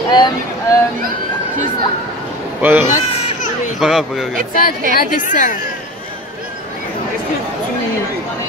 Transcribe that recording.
And she's Ouais, not c'est pas grave, pas grave. It's a dessert.